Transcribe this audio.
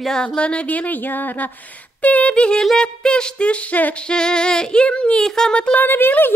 Лан веле яра. Теве лӓктеш тӱшӓкшӹ, имни хамытлан веле.